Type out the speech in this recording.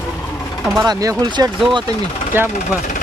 અમારા મેહુલ શેઠ જોવો તમે કેમ ઊભા.